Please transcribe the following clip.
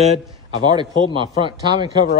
I've already pulled my front timing cover